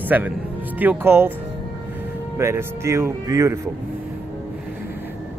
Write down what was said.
7. Still cold, but it's still beautiful.